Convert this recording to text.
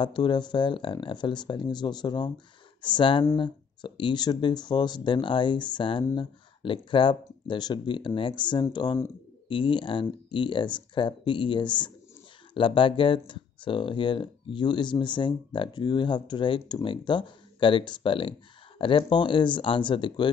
Tour Eiffel, and FL spelling is also wrong. San, so E should be first, then I, San. Like crap, there should be an accent on E and ES, crap, PES. La baguette, so here U is missing, that you have to write to make the correct spelling. Répond is answer the question.